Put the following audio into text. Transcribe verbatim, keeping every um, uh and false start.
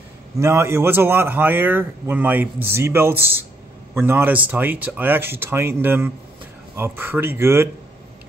Now, it was a lot higher when my Z-belts were not as tight. I actually tightened them uh, pretty good.